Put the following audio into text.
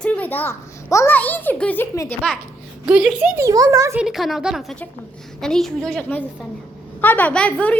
Götürmedi ha. Vallahi iyi ki gözükmedi bak. Gözükseydi vallahi seni kanaldan atacaktım. Yani hiç video çekmezdim sana. Hayır ben.